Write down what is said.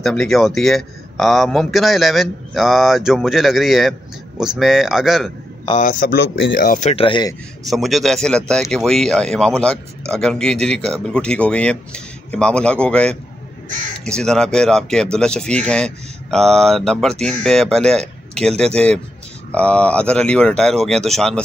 अमली क्या होती है। मुमकिन 11 जो मुझे लग रही है उसमें अगर सब लोग फिट रहे तो मुझे तो ऐसे लगता है कि वही इमामुल हक, अगर उनकी इंजरी बिल्कुल ठीक हो गई है, इमामुल हक हो गए। इसी तरह फिर आपके अब्दुल्ला शफीक हैं, नंबर 3 पे पहले खेलते थे अज़हर अली, वो रिटायर हो गए हैं, तो शान।